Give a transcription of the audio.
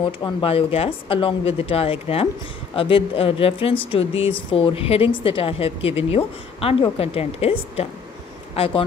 Note on biogas along with the diagram with a reference to these four headings that I have given you, and your content is done. I